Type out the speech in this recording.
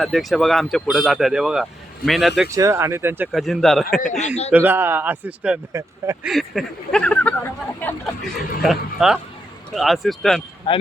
अध्यक्ष बघा आमच्या पुढे जात आहेत. हे बघा, मेन अध्यक्ष आणि त्यांच्या खजिनदार, त्याचा असिस्टंट, हा असिस्टंट. आणि.